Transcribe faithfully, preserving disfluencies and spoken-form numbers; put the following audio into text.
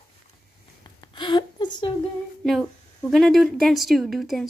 That's so good. No, we're gonna do dance two. Do dance.